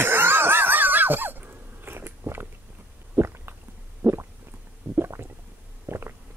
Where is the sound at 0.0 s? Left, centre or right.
Right.